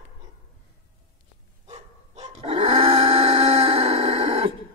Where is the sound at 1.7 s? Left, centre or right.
Right.